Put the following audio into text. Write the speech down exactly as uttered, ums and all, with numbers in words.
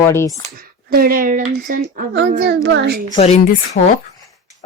Bodies. The redemption of our bodies. For in this hope.